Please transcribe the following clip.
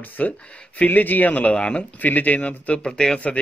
Fill ചെയ്യുക എന്നുള്ളതാണ്. Fill ചെയ്യുന്നത് പ്രത്യേകം ശ്രദ്ധിക്കുക.